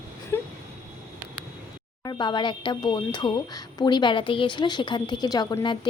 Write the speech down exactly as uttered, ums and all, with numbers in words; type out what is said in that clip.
আমার বাবার একটা বন্ধু পুরী বেড়াতে গিয়েছিলো, সেখান থেকে জগন্নাথ।